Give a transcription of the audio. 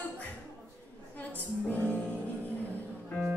Look at me.